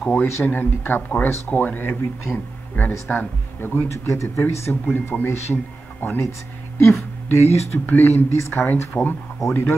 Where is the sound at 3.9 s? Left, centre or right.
Left.